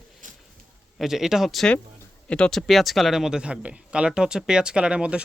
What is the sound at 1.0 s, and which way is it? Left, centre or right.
Speech, centre.